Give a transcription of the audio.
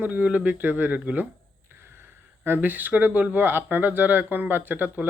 মুরগিগুলো বিক্রি হবে রেটগুলো। বিশেষ করে বলবো, আপনারা যারা এখন বাচ্চাটা তোলা।